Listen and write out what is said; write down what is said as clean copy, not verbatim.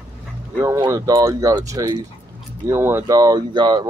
You don't want a dog you got to chase. You don't want a dog you got.